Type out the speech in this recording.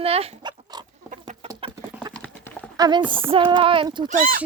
A więc zalałem tutaj.